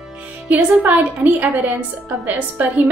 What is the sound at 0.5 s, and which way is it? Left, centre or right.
A woman's voice, right.